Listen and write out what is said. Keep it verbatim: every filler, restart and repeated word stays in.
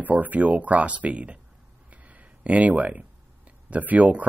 For fuel crossfeed. Anyway, the fuel